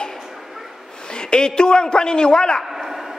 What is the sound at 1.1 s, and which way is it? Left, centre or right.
A man's voice, left.